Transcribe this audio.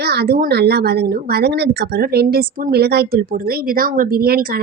அதுவும் நல்லா வதங்கணும். வதங்கினதுக்கப்புறம் 2 ஸ்பூன் மிளகாய்த்தூள் போடுங்க. இதுதான் உங்கள் பிரியாணிக்கான.